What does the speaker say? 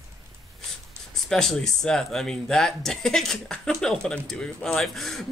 Especially Seth. I mean, that dick. I don't know what I'm doing with my life.